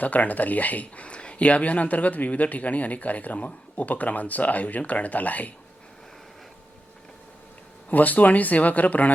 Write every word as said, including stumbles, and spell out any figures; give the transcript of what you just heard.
करण्यात आली आहे. या अभियानांतर्गत विविध ठिकाणी अनेक कार्यक्रम, उपक्रमांचं आयोजन करण्यात आलं आहे. वस्तू आणि सेवा कर प्रणाली.